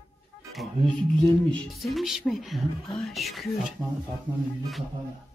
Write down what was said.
Ha, Hulusi düzelmiş. Düzelmiş mi? Aa, şükür. Fatma'nın yüzü kapalı.